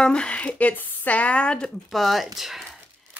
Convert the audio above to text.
It's sad, but